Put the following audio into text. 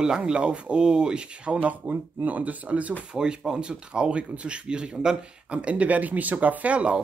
Langlauf, oh, ich schau nach unten und das ist alles so furchtbar und so traurig und so schwierig. Und dann am Ende werde ich mich sogar verlaufen.